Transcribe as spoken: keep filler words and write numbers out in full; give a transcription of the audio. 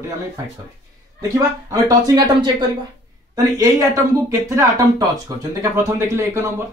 ଆମେ ଫ୍ୟାକ୍ଟ କଲେ ଦେଖିବା, ଆମେ touching atom check କରିବା। ତାହେଲେ ଏଇ ଆଟମକୁ କେତେଟା ଆଟମ ଟଚ୍ କରୁଛନ୍ତି ଦେଖିବା। ପ୍ରଥମେ ଦେଖିଲେ ଏକ ନମ୍ବର।